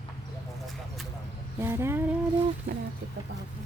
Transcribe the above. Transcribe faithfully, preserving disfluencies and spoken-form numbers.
เดี๋ยวเดี๋ยวเดี๋ยวเดี๋ยวมาดาเก็บกระเป๋าก่อน